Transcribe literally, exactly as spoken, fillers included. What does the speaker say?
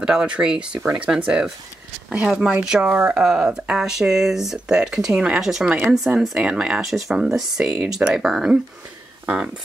The Dollar Tree, super inexpensive. I have my jar of ashes that contain my ashes from my incense and my ashes from the sage that I burn. Um,